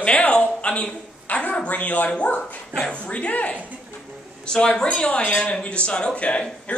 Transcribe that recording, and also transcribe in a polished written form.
Now, I mean, I gotta bring Eli to work every day. So I bring Eli in and we decide, okay,